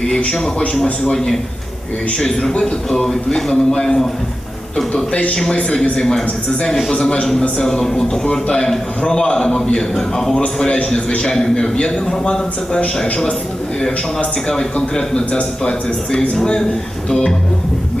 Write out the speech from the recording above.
І якщо ми хочемо сьогодні щось зробити, то відповідно ми маємо, тобто те, чим ми сьогодні займаємося, це землі поза межами населеного пункту повертаємо громадам об'єднаним або в розпорядження звичайним необ'єднаним громадам, це перше. А якщо нас цікавить конкретно ця ситуація з цією землею, то